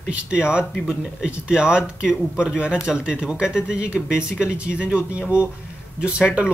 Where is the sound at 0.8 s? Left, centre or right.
Centre.